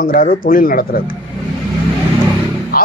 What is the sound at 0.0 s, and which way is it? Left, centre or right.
A man's voice, left.